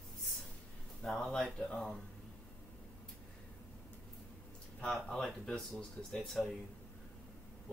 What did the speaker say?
Now I like the Bissells because they tell you.